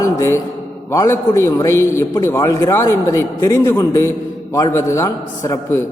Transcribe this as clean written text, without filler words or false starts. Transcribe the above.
வாழ்ந்து வாழக்கூடிய முறையை எப்படி வாழ்கிறார் என்பதை தெரிந்து கொண்டு வாழ்வதுதான் சிறப்பு.